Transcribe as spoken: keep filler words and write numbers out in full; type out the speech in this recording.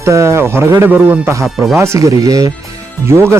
ಹೊರಗಡೆ ಬರುವಂತಹ ಪ್ರವಾಸಿಗರಿಗೆ ಯೋಗ.